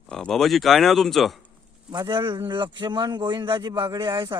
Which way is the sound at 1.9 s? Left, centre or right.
Centre.